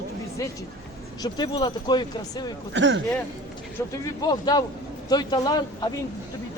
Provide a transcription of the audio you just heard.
Тобі зичить, щоб ти була такою красивою, як ти є, щоб тобі Бог дав той талант, а він тобі.